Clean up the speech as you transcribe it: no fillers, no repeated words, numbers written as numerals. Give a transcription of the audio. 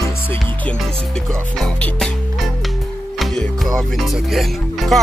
So you can visit the craft market. Yeah, carvings again.